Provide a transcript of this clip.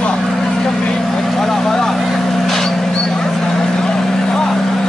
Vai lá, vai lá.